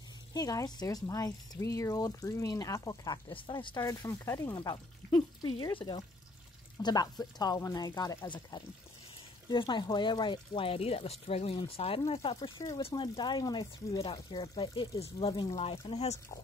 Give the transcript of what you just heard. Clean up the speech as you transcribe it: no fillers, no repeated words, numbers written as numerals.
Hey guys, there's my 3-year-old Peruvian apple cactus that I started from cutting about 3 years ago. It's about a foot tall when I got it as a cutting. Here's my Hoya Wayetii that was struggling inside, and I thought for sure it was going to die when I threw it out here, but it is loving life, and it has